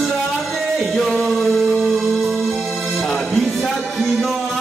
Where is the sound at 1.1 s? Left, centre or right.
Centre.